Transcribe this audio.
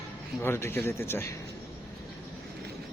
ঘরে ঢুকে যেতে চায়।